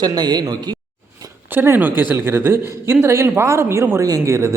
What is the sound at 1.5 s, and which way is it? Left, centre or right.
Speech, right.